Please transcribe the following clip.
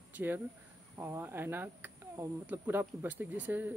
Chair और ऐनक और मतलब पूरा व्यवस्थित जैसे।